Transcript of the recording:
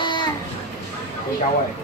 Cô Châu ơi.